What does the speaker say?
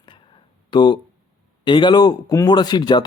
তো এই গেল কুম্ভ রাশির জাতক।